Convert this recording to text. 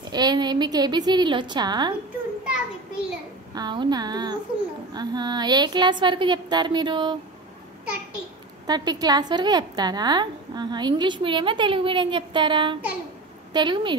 మీకు ఏబిసిడీలు వచ్చా? అవునా? ఆహా. ఏ క్లాస్ వరకు చెప్తారు మీరు? 30 క్లాస్ వరకు చెప్తారా? ఆహా. ఇంగ్లీష్ మీడియమా తెలుగు మీడియం చెప్తారా? తెలుగు మీడియం.